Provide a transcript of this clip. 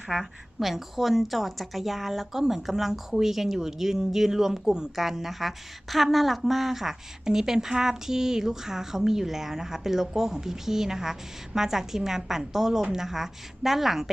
คะเหมือนคนจอดจักรยานแล้วก็เหมือนกำลังคุยกันอยู่ยืนรวมกลุ่มกันนะคะ ภาพน่ารักมากค่ะ อันนี้เป็นภาพที่ลูกค้าเขามีอยู่แล้วนะคะ เป็นโลโก้ของพี่ๆนะคะ มาจากทีมงานปั่นโต้ลมนะคะ ด้านหลังเป็น